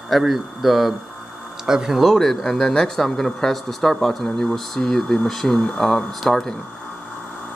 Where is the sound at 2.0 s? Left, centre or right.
Centre.